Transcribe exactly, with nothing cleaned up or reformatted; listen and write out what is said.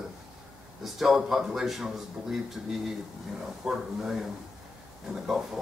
The Steller population was believed to be, you know, a quarter of a million in the Gulf of